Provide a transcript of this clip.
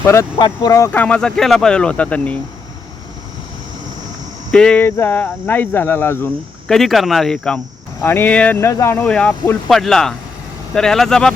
परत पाठपुरावा कामाचा केला पाहिजे होता त्यांनी, ते नाहीच झालेला अजून. कधी करणार हे काम? आणि न जाणो ह्या पूल पडला तर ह्याला जबाब.